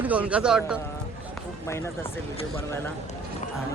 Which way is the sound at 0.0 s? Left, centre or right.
Centre.